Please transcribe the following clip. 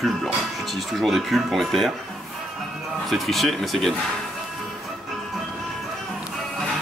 Pull blanc. J'utilise toujours des pulls pour mes PR. C'est triché, mais c'est gagné.